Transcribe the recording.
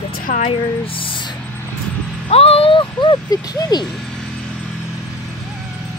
The tires. Oh, look, the kitty.